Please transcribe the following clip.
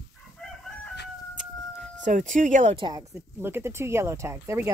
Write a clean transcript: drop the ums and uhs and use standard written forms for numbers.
So two yellow tags. Look at the two yellow tags. There we go.